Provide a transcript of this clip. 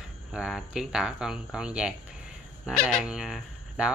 Là chứng tỏ con vẹt nó đang đói.